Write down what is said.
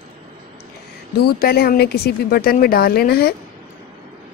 दूध पहले हमने किसी भी बर्तन में डाल लेना है।